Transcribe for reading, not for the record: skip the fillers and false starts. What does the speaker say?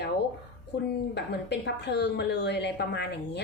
ยว คุณแบบเหมือนเป็นพระเพลิงมาเลยอะไรประมาณอย่างเงี้ย